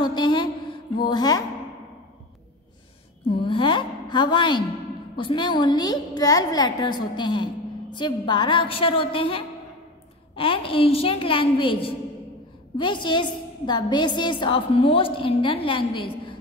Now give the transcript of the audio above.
होते हैं वो है हवाइन। उसमें ओनली 12 लेटर्स होते हैं, सिर्फ 12 अक्षर होते हैं। An ancient language which is the basis of most Indian language.